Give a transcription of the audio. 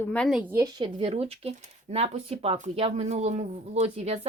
У мене є ще дві ручки на посіпаку. Я в минулому влозі в'язала.